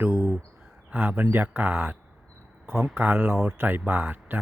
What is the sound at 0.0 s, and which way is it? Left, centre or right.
Bird, right.